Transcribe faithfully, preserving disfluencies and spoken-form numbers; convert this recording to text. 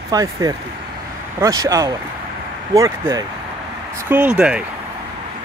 five thirty, rush hour, work day, school day.